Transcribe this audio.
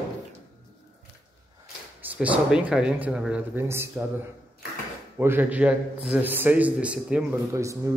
Esse pessoal bem carente, na verdade, bem necessitada. Hoje é dia 16 de setembro de